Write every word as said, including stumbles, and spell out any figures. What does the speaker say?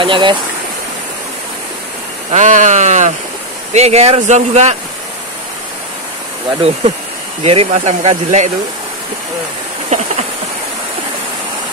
Guys. Ah, piye Ger, zong juga. Waduh, Gary pasang muka jelek itu.